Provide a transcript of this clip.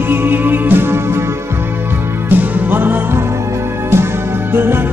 Walau berat.